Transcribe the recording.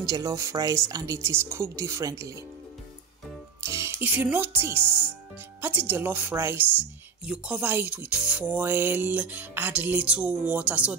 Jollof rice and it is cooked differently. If you notice, party jollof rice, you cover it with foil, add little water so